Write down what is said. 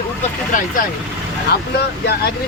उपस्थित राहायचं आहे. आपलं या ॲग्री.